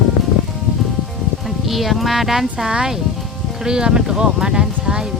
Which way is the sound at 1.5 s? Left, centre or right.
Centre.